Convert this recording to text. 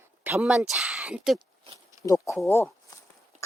볕만 잔뜩 놓고.